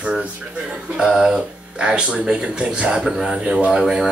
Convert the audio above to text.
For actually making things happen around here while I ran around.